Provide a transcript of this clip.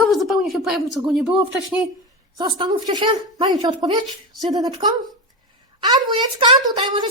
Nowy zupełnie się pojawił, co go nie było wcześniej. Zastanówcie się, dajcie odpowiedź z jedyneczką. A dwójeczka, tutaj może.